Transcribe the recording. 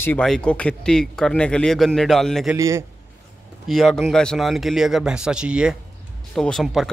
किसी भाई को खेती करने के लिए, गन्ने डालने के लिए या गंगा स्नान के लिए अगर भैंसा चाहिए तो वो संपर्क।